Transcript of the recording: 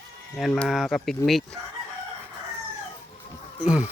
Yan mga kapigmate.